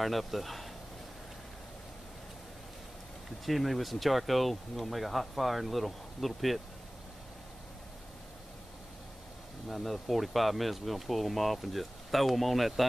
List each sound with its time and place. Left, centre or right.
0.0 s speech: centre
3.4 s speech: centre
9.7 s speech: centre